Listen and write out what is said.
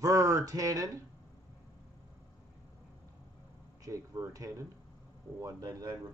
Virtanen. Jake Virtanen, 199.